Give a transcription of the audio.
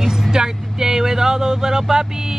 You start the day with all those little puppies.